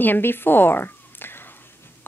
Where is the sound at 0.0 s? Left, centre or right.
Left.